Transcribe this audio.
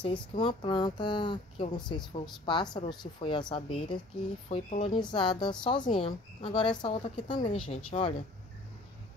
Vocês que uma planta, que eu não sei se foi os pássaros ou se foi as abelhas, que foi polinizada sozinha. Agora essa outra aqui também, gente, olha.